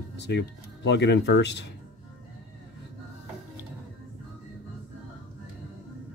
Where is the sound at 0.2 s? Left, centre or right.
Left.